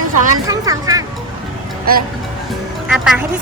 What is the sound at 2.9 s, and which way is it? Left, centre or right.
Speech, centre.